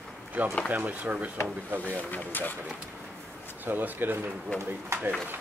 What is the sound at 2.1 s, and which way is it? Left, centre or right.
Speech, left.